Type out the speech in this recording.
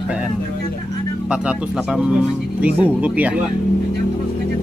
PN Rp408.000.